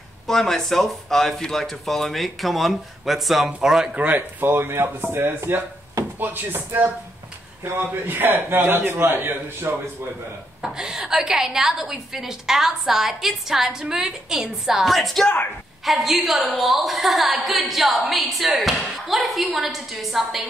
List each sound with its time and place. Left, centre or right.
0.3 s speech: centre
4.4 s a man's voice: right
10.6 s a woman's voice: centre